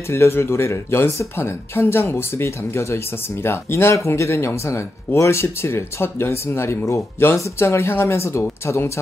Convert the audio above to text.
들려줄 노래를 연습하는 현장 모습이 담겨져 있었습니다. 이날 공개된 영상은 5월 17일 첫 연습날이므로 연습장을 향하면서도 자동차